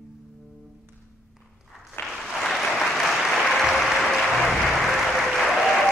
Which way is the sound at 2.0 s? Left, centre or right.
Left.